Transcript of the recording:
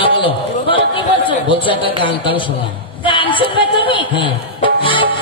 বলো। বলো, কি বলছো? বলছো একটা গান টান শোনা। গান শুনবে তুমি? হ্যাঁ।